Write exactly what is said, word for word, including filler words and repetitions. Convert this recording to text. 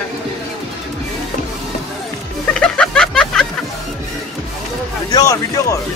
Video কর, video কর।